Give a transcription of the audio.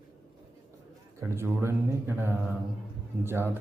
ఇక్కడ చూడండి, ఇక్కడ జాతర.